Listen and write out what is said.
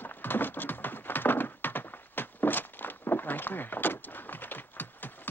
Come here.